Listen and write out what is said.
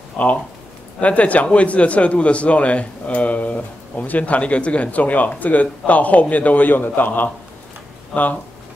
好，那在讲位置的测度的时候呢，我们先谈一个，这个很重要，这个到后面都会用得到哈。那。